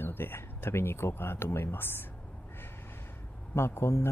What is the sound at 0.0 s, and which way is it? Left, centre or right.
Speech, left.